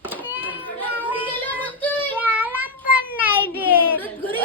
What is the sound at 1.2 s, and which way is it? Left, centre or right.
Child singing, centre.